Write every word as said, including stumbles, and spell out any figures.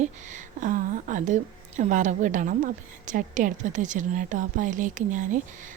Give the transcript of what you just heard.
അത് വറവിടണം. അപ്പോൾ ഞാൻ ചട്ടി അടുപ്പത്ത് വെച്ചിട്ടുണ്ട് കേട്ടോ. അപ്പോൾ അതിലേക്ക് ഞാൻ.